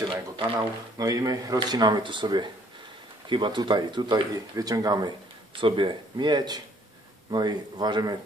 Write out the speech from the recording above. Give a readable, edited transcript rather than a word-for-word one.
Na jego kanał. No i my rozcinamy tu sobie chyba tutaj i tutaj i wyciągamy sobie miedź. No i ważymy.